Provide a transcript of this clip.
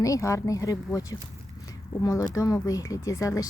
Гарний грибочок у молодому вигляді.